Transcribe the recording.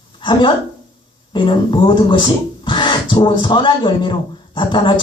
하면 우리는 모든 것이 다 좋은 선한 열매로 나타날.